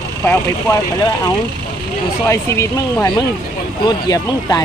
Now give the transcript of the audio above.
ข่อยเอาไปปล่อยข่อยเลยว่าเอากูซอยชีวิตมึงบ่ให้มึงรถเหยียบมึงตาย。